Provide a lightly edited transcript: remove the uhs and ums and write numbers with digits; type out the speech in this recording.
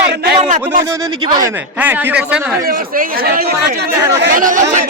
উনি কি বলেন? হ্যাঁ, কি দেখছেন?